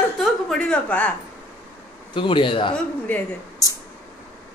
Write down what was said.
தூக்க முடியுமாப்பா? தூக்க முடியாதா? தூக்க முடியாது.